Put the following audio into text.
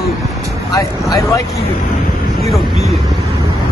I like you little bit.